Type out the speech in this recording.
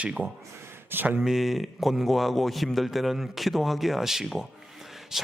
하시고, 삶이 곤고하고 힘들 때는 기도하게 하시고,